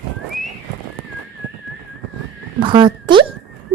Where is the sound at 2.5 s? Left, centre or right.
Centre.